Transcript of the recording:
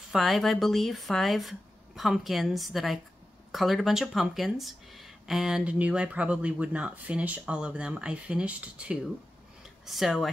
Five, I believe, five pumpkins that I colored a bunch of pumpkins and knew I probably would not finish all of them. I finished two. So I